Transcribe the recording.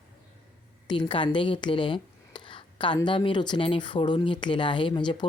3 कांदे घेतलेले आहे. कांदा मी रुचण्याने फोडून घेतलेला आहे, म्हणजे पूर्ण.